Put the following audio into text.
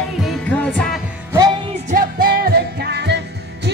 Lady, 'cause I raised you better, gotta.